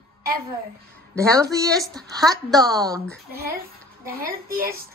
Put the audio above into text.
Ever. The healthiest hot dog. The healthiest.